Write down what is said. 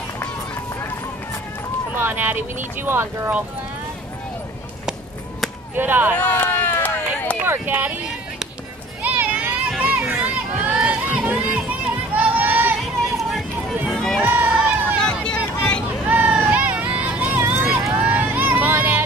Come on, Addie. We need you on, girl. Good eye. Make it work, Addie. Come on, Addie.